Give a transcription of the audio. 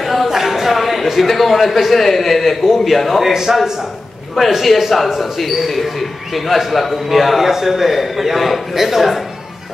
Lo hiciste como una especie de cumbia, ¿no? De salsa. Bueno, sí, es salsa, sí. Sí, no es la cumbia. Quería ser de... Esto.